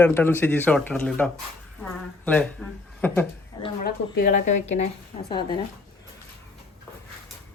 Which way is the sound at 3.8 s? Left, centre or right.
Left.